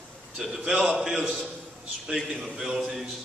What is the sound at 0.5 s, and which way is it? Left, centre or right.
A man's voice, centre.